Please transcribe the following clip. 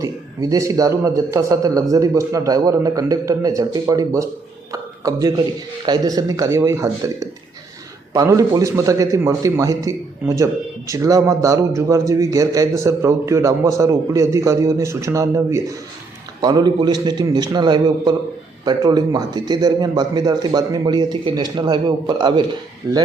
વિદેશી દારૂના જથ્થા સાથે લક્ઝરી બસના ડ્રાઈવર અને કંડક્ટરને ઝડપી પાડી બસ કબજે કરી કાયદેસરની કાર્યવાહી હાથ ધરી હતી. પાનોલી પોલીસ મથકેથી મળતી માહિતી મુજબ, જિલ્લામાં દારૂ, જુગાર જેવી ગેરકાયદેસર પ્રવૃત્તિઓ ડામવા સારું ઉપલી અધિકારીઓની સૂચના અન્વયે પાનોલી પોલીસની team national highway ઉપર પેટ્રોલિંગમાં હતી. તે દરમિયાન બાતમીદારથી બાતમી મળી હતી કે નેશનલ હાઈવે ઉપર આવેલ લેન્ડ